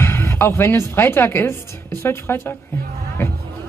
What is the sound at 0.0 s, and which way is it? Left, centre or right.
Speech, left.